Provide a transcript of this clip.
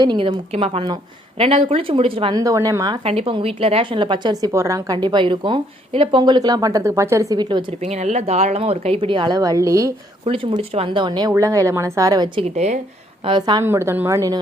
நீங்கள் இதை முக்கியமாக பண்ணணும். ரெண்டாவது, குளிச்சு முடிச்சுட்டு வந்த உடனேமா கண்டிப்பாக உங்கள் வீட்டில் ரேஷனில் பச்சரிசி போடுறாங்க, கண்டிப்பாக இருக்கும். இல்லை பொங்கலுக்கெல்லாம் பண்ணுறதுக்கு பச்சரிசி வீட்டில் வச்சுருப்பீங்க. நல்லா தாராளமாக ஒரு கைப்பிடி அளவு அள்ளி குளிச்சு முடிச்சுட்டு வந்த உடனே உள்ளங்கையில் மனசார வச்சுக்கிட்டு சாமி முடத்தன் முன்னாடி நின்று.